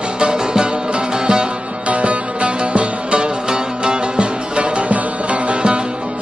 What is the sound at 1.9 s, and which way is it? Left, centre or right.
Music, right.